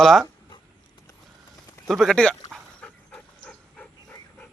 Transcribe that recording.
అలా తులిపి గట్టిగా.